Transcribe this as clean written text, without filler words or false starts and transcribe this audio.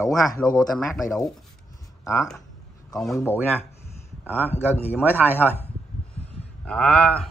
Đủ ha, logo tem mác đầy đủ. Đó, còn nguyên bụi nè. Đó, gân thì mới thay thôi. Đó.